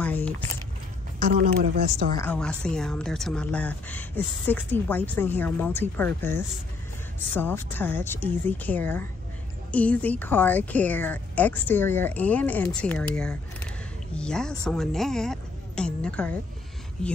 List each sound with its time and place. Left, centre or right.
0.0 s a sound: centre
1.2 s speech: right
2.2 s speech: centre